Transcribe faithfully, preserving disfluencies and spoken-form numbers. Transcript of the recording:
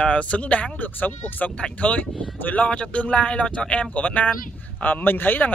xứng đáng được sống cuộc sống thảnh thơi, rồi lo cho tương lai, lo cho em của Vân An. À, mình thấy rằng.